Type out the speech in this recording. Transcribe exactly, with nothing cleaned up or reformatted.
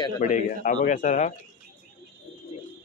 बढ़िया गया। आपका कैसा रहा?